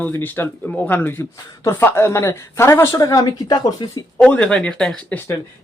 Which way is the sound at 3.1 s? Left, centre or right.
Left.